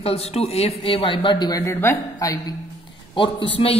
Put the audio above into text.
Equals to F A Y bar divided by I B. और उसमें।